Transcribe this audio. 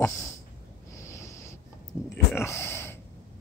Yeah.